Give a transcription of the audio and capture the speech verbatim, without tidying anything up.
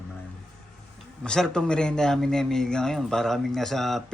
Masarap tong merienda namin ni Amiga ngayon. Para kaming nasa